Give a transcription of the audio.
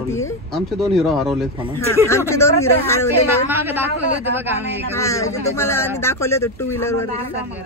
आमचे दोन हिरो हरवलेत म्हणा. हा, आमचे दोन हिरो हरवलेले. मागं दाखवले होते बघा आम्ही. हा, जे तुम्हाला आम्ही दाखवले होते टू व्हीलर वर.